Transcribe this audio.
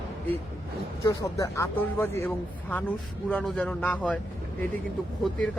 এই উচ্চ শব্দে আতশবাজি এবং ফানুস উড়ানো যেন না হয়, এটি কিন্তু ক্ষতির।